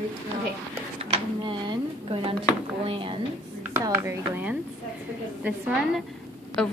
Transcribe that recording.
Okay, and then going on to glands, salivary glands. This one over.